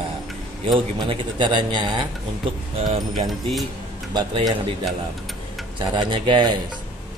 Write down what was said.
Yo, gimana kita caranya untuk mengganti baterai yang ada di dalam? Caranya guys.